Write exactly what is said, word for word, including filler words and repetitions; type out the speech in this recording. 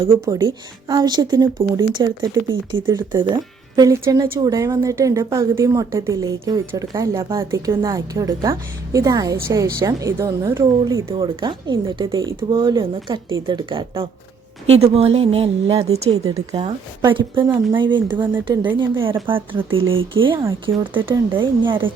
പൊടി, ആവശ്യത്തിന് ഉപ്പും കൂടിയും ചേർത്തിട്ട് ബീറ്റ് ചെയ്തെടുത്തത്. വെളിച്ചെണ്ണ ചൂടായി വന്നിട്ടുണ്ട്. പകുതി മുട്ട ഇതിലേക്ക് ഒഴിച്ചു കൊടുക്കുക. എല്ലാ ഭാഗത്തേക്കും ഒന്ന് ആക്കി കൊടുക്കുക. ഇതായ ശേഷം ഇതൊന്ന് റോൾ ചെയ്ത് കൊടുക്കുക. എന്നിട്ട് ഇത് ഇതുപോലെ ഒന്ന് കട്ട് ചെയ്തെടുക്കുക കേട്ടോ. ഇതുപോലെ തന്നെ എല്ലാം അത് ചെയ്തെടുക്കുക. പരിപ്പ് നന്നായി വെന്ത് വന്നിട്ടുണ്ട്. ഞാൻ വേറെ പാത്രത്തിലേക്ക് ആക്കി കൊടുത്തിട്ടുണ്ട്. ഇനി അര